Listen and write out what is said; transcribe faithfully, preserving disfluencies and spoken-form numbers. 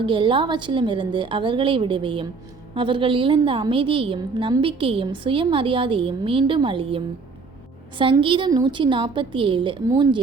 எல்லாவற்றிலும் இருந்து அவர்களை விடுவியும். அவர்கள் இழந்த அமைதியையும் நம்பிக்கையும் சுயமரியாதையையும் மீண்டும் அளியும். சங்கீதம் நூற்றி நாற்பத்தி ஏழு மூன்றில்.